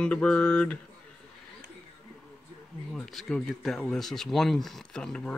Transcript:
Thunderbird. Let's go get that list. It's one Thunderbird.